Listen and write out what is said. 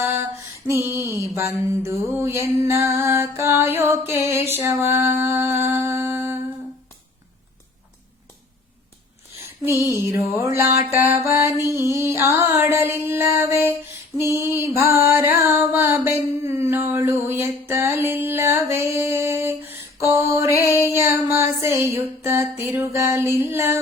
ನೀ ಬಂದು ಎನ್ನ ಕಾಯೋ ಕೇಶವ. ನೀರೋಳಾಟವ ನೀ ಆಡಲಿಲ್ಲವೇ, ನೀ ಭಾರವ ಬೆನ್ನೊಳು ಎತ್ತಲಿಲ್ಲವೇ, ಕೋರೆಯ ಮಸೆಯುತ್ತ ತಿರುಗಲಿಲ್ಲವೇ.